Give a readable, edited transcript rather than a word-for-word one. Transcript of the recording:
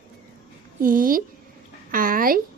E I.